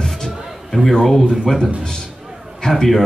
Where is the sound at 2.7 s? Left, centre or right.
Centre.